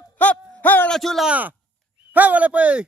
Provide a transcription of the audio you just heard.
¡Hop! ¡Hop, la chula! ¡Jábale, pues!